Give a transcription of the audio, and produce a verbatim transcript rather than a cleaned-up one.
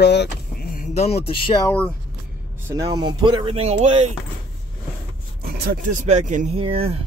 Done with the shower. So now I'm gonna put everything away. Tuck this back in here.